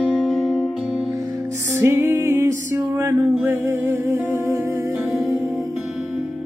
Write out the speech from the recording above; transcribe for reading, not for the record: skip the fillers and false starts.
Since you ran away.